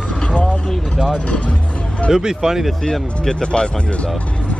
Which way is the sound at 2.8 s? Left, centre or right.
Centre.